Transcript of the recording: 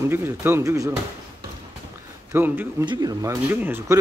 움직이죠. 더 움직이죠. 더 움직이는 많이 움직이면서 그래.